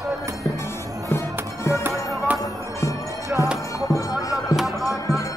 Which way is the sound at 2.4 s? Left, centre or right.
Left.